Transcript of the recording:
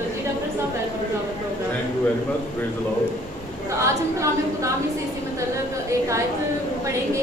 जी doctor साहब, welcome to our program. Thank you very much. Praise the Lord. तो आज हम कलाम खुदा में से इसी मतलब एक आयत पढ़ेंगे।